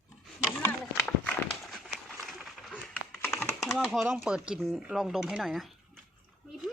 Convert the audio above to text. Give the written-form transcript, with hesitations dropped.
เหม็นมากเลย ไม่ว่าพอต้องเปิดกลิ่นลองดมให้หน่อยนะ มี